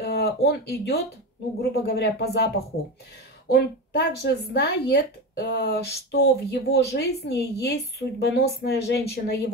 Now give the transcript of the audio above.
Он идет, ну, грубо говоря, по запаху. Он также знает, что в его жизни есть судьбоносная женщина, его.